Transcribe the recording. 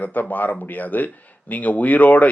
மாற முடியாது. நீங்க உயிரோட.